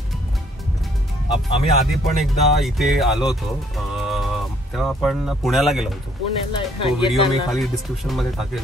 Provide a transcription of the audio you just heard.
आम्ही आधी पण एकदा इथे आलो होतो, तेव्हा आपण पुण्याला गेलो होतो. पुण्याला. तो व्हिडिओ मी खाली डिस्क्रिप्शन मध्ये टाकेल.